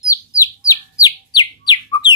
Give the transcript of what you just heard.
(no speech)